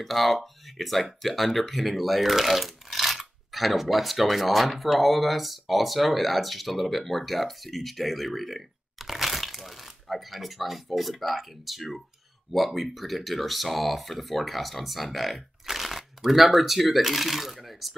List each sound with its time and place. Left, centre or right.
0.0 s speech: centre